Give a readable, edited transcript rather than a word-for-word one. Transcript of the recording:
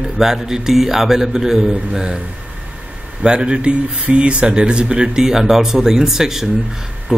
Validity, available, validity, fees and eligibility, and also the instruction to